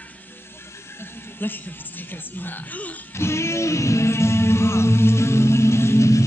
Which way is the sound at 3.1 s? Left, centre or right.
Left.